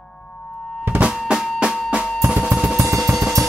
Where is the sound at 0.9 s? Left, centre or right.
Centre.